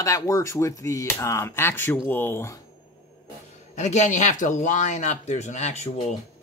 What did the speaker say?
That works with the actual, and again, you have to line up. There's an actual